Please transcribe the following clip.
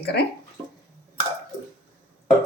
இருக்கிறேன்.